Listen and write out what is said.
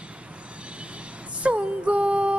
Sungguh.